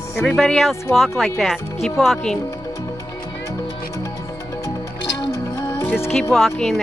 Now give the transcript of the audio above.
Everybody else walk like that. Keep walking. Just keep walking.